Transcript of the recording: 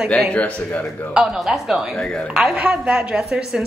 That dresser gotta go. Oh no, that's going. That gotta go. I've had that dresser since